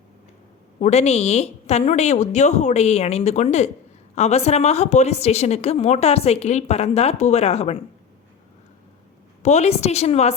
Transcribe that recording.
உடனேயே தன்னுடைய உத்தியோக உடையை அணிந்து கொண்டு அவசரமாக போலீஸ் ஸ்டேஷனுக்கு மோட்டார் சைக்கிளில் பறந்தார் பூவராகவன். Police station.